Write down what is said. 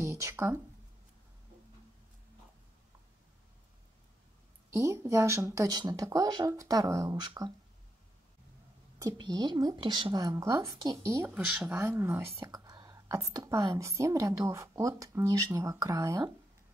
Колечко. И вяжем точно такое же второе ушко. Теперь мы пришиваем глазки и вышиваем носик. Отступаем 7 рядов от нижнего края.